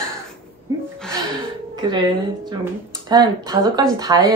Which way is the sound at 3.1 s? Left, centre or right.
Centre.